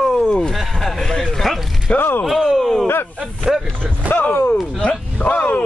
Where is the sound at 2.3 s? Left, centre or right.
Centre.